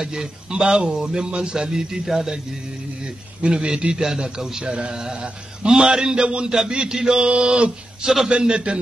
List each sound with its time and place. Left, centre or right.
0.0 s a man's voice: centre
3.0 s a man's voice: right
4.4 s a man's voice: centre
7.2 s a man's voice: right